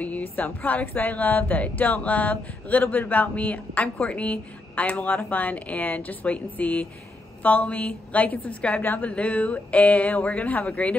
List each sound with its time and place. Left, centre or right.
0.0 s a woman's voice: left